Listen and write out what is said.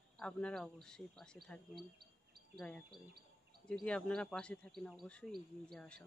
আপনারা অবশ্যই পাশে থাকবেন দয়া করে। যদি আপনারা পাশে থাকেন অবশ্যই এগিয়ে যাওয়া সম্ভব।